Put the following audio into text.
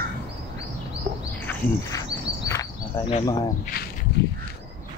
Nakain na yung mga yan.